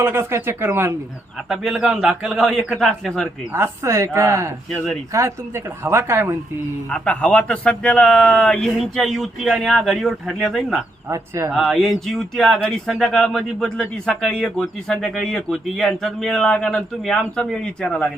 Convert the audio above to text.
कस काय चक्कर मारली? आता बेलगाव आणि धाकलगाव एकच असल्यासारखं आहे. असं आहे का? हा, शेजारी. काय तुमच्याकडे हवा काय म्हणती? आता हवा तर सध्याला यांच्या युती आणि आघाडीवर ठरल्या जाईल ना. हा, यांची युती आघाडी संध्याकाळमध्ये बदलती, सकाळी एक होती, संध्याकाळी एक होती. यांचाच मेळ लागा ना, तुम्ही आमचा मेळ विचारा लागले.